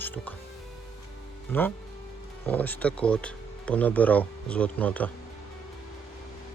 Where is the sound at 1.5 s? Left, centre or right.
Centre.